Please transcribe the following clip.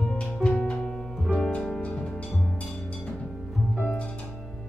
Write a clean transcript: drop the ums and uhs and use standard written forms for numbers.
(no speech)